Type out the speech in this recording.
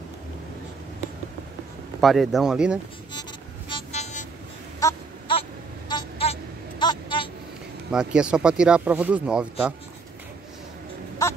Paredão ali, né? Mas aqui é só pra tirar a prova dos 9, tá?